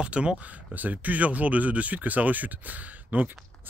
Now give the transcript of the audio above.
Fortement, ça fait plusieurs jours de suite que ça rechute. Donc